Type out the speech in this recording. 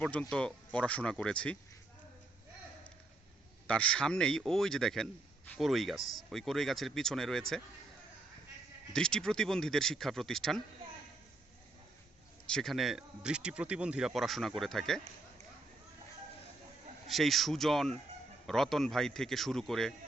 পর্যন্ত পড়াশোনা করেছি। তার সামনেই ওই যে দেখেন করই গাছ, ওই করই গাছের পিছনে রয়েছে দৃষ্টি প্রতিবন্ধীদের শিক্ষা প্রতিষ্ঠান। সেখানে দৃষ্টি প্রতিবন্ধীরা পড়াশোনা করে থাকে। সেই সুজন, রতন ভাই থেকে শুরু করে।